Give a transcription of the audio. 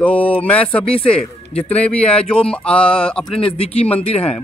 तो मैं सभी से, जितने भी है जो अपने नज़दीकी मंदिर हैं।